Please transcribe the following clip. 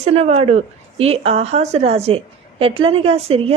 వాడు ఈ ఆహాజు రాజే. ఎట్లనగా సిరియా.